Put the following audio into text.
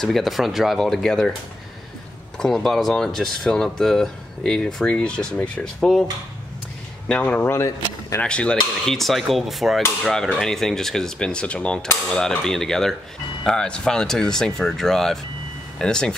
So we got the front drive all together. Coolant bottles on it, just filling up the antifreeze just to make sure it's full. Now I'm going to run it and actually let it get a heat cycle before I go drive it or anything, just because it's been such a long time without it being together. All right, so finally took this thing for a drive, and this thing